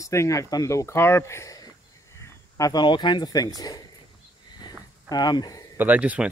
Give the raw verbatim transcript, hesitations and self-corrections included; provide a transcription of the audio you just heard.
I've done low carb. I've done all kinds of things. Um, But they just weren't.